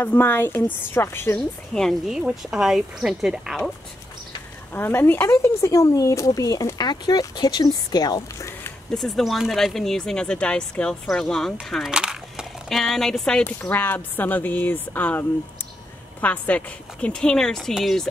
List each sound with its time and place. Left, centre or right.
0.0 s a woman's voice: left
1.3 s speech: centre
4.7 s speech: left
8.4 s a sound: left
8.9 s speech: centre
11.7 s speech: centre
12.6 s speech: centre
13.6 s a woman's voice: left; by 18.0 s centre